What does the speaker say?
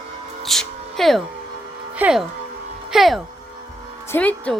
해요. 해요. 해요. 재밌죠?